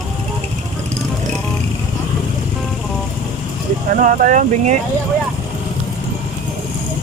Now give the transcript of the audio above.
Ano ata yun? Bingi? Kuya.